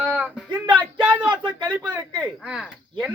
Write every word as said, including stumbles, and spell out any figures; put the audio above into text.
இந்த அஜ்ஞாதவாசம் கழிப்பதற்கு என்ன?